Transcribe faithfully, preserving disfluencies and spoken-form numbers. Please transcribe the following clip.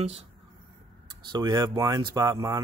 So we have blind spot monitoring.